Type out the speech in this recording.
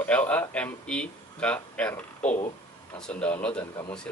Lamikro. Langsung download dan kamu